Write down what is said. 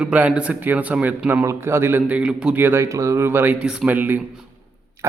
Brand set ചെയ്യുന്ന സമയത്ത് നമ്മൾക്ക് അതിലെന്തെങ്കിലും പുതിയതായിട്ടുള്ള ഒരു വെറൈറ്റി സ്മെല്ല്.